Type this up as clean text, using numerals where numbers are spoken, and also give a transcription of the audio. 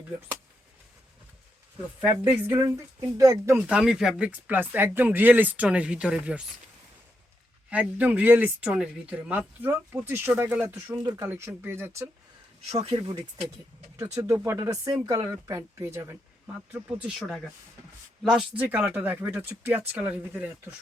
ফ্যাব্রিক্সগুলো কিন্তু একদম দামি ফ্যাব্রিক্স, প্লাস একদম রিয়েল স্টোনের ভিতরে ভিউয়ার্স, একদম রিয়েল স্টোনের ভিতরে। মাত্র 2500 টাকা এত সুন্দর কালেকশন পেয়ে যাচ্ছেন শখের বুটিক্স থেকে। এটা হচ্ছে দোপাট্টাটা, সেম কালারের প্যান্ট পেয়ে যাবেন মাত্র 2500 টাকা। লাস্ট যে কালারটা দেখাবে, এটা হচ্ছে পেঁয়াজ কালারের ভিতরে এত।